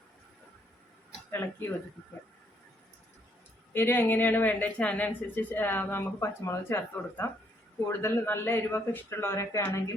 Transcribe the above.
ഇളക്കി യോജിപ്പിക്കുക. എരിവ് എങ്ങനെയാണ് വേണ്ടത് വെച്ചാൽ അതിനനുസരിച്ച് നമുക്ക് പച്ചമുളക് ചേർത്ത് കൊടുക്കാം. കൂടുതൽ നല്ല എരിവൊക്കെ ഇഷ്ടമുള്ളവരൊക്കെ ആണെങ്കിൽ.